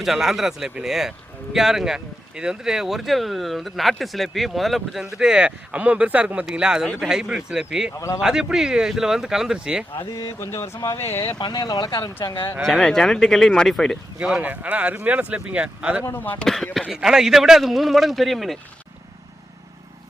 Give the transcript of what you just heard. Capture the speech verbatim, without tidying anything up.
ஆந்திரா சிலேப்பின்னு. இங்க யாருங்க, இது வந்துட்டு ஒரிஜினல் வந்துட்டு நாட்டு சிலேப்பி. முதல்ல பிடிச்ச வந்துட்டு அம்மா பெருசா இருக்கும் பாத்தீங்களா, அது வந்துட்டு ஹைபிரிட் சிலேப்பி. அது எப்படி இதுல வந்து கலந்துருச்சு? அது கொஞ்சம் வருஷமாவே பண்ணையில வளர்க்க ஆரம்பிச்சாங்க. Genetically modified. இங்க பாருங்க, ஆனா அருமையான சிலேப்பிங்க அது. மரபணு மாற்றம் செய்யப்பட்டது. ஆனா இதை விட அது மூணு மடங்கு பெரிய மீன்.